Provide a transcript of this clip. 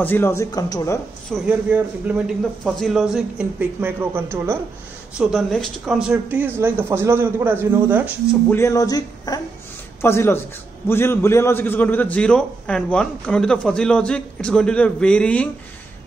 Fuzzy logic controller. So here we are implementing the fuzzy logic in PIC microcontroller. So the next concept is like the fuzzy logic, as you know that. So Boolean logic and fuzzy logic. Boolean logic is going to be the 0 and 1. Coming to the fuzzy logic, it's going to be the varying.